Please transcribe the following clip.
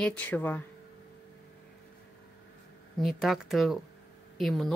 Нечего. Не так-то и много.